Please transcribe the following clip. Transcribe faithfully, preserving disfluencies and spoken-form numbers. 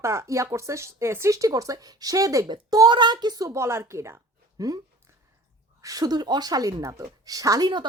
ইয়া করছে, সৃষ্টি করছে, সে দেখবে। তোরা কিছু বলার কিনা? হুম, শুধু অশালীন না তো, শালীনতা।